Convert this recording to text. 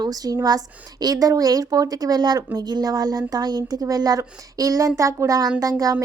శ్రీనివాస్ ఇద్దరు ఎయిర్పోర్ట్కి వెళ్ళారు. మిగిలిన వాళ్ళంతా ఇంటికి వెళ్ళారు. ఇల్లంతా కూడా అందంగా.